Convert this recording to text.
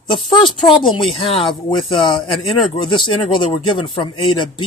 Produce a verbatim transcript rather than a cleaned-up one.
The first problem we have with uh, an integral, this integral that we're given from a to b,